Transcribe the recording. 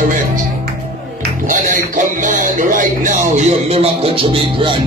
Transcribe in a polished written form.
And I command right now your miracle to be granted.